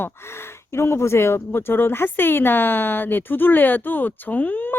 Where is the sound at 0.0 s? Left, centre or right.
Left.